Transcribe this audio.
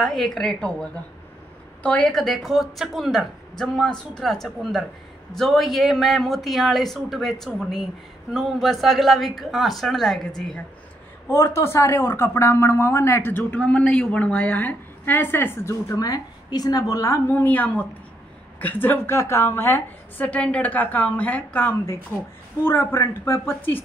एक रेट होगा। तो एक देखो चकुंदर, जम्मा सुथरा चकुंदर, जो ये मैं मोतियां आले सूट बेचूं नी, नू बस अगला भी हांसण लग जी है। और तो सारे और कपड़ा बनवावा नेट जूट में, मन्ने यू बनवाया है SS jute में, इसने बोला मुमिया मोती। गजब का काम है, स्टैंडर्ड का काम है। काम देखो पूरा फ्रंट पे 25।